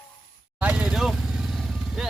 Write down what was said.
Ayo do.